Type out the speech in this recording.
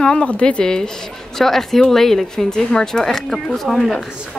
Handig dit is. Het is wel echt heel lelijk, vind ik. Maar het is wel echt kapot handig.